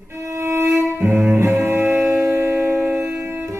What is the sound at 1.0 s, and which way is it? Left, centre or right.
Music, right.